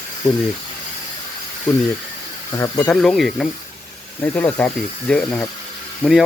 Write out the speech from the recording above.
คุณอีก คุณอีกนะครับบ่ทันลงอีกน้ำ ในโทรศัพท์อีกเยอะนะครับมื้อนี้